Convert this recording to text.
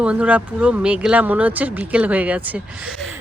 বন্ধুরা, পুরো মেঘলা, মনে হচ্ছে বিকেল হয়ে গেছে।